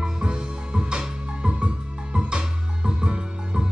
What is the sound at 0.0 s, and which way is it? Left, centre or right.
Music, right.